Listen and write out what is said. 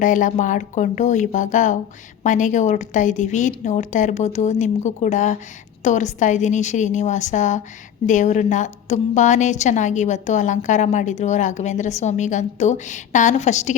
ಎಲ್ಲ ಮಾಡಿಕೊಂಡು ಇವಾಗ ಮನೆಗೆ ಹೊರಡ್ತಾ ಇದ್ದೀವಿ. ನೋಡ್ತಾ ಇರ್ಬೋದು, ನಿಮಗೂ ಕೂಡ ತೋರಿಸ್ತಾ ಇದ್ದೀನಿ ಶ್ರೀನಿವಾಸ ದೇವ್ರನ್ನ. ತುಂಬಾ ಚೆನ್ನಾಗಿ ಇವತ್ತು ಅಲಂಕಾರ ಮಾಡಿದರು ರಾಘವೇಂದ್ರ ಸ್ವಾಮಿಗಂತೂ. ನಾನು ಫಸ್ಟಿಗೆ.